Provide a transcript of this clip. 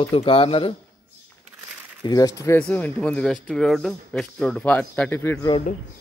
Corner. ఇది west face, ఇంటి ముందు west road 30 feet road.